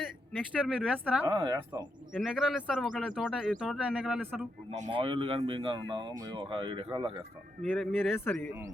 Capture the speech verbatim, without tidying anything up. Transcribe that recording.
Next year మీరు వేస్తారా? ఆ, వేస్తాం. ఎన్ని ఎకరాలు ఇస్తారు? ఒకళ్ళ తోట, ఈ తోట ఎన్ని ఎకరాలు ఇస్తారు? ఇప్పుడు మా మావయ్యలు కానీ మేము కానీ ఉన్నాము, మేము ఒక ఏడు ఎకరాల దాకా వేస్తాం. మీరు మీరు వేస్తారు. ఉం.